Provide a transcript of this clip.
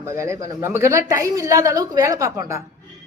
நம்ம வேலையை பண்ண, நமக்கெல்லாம் டைம் இல்லாத அளவுக்கு வேலை பார்ப்போம்டா.